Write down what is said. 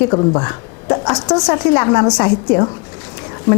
करून बघा. तर अस्तरसाठी लागणारं साहित्य.